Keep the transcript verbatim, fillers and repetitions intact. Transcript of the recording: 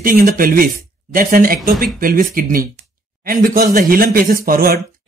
In the pelvis, that's an ectopic pelvis kidney. And because the hilum faces forward,